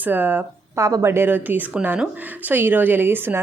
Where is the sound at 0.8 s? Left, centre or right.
Right.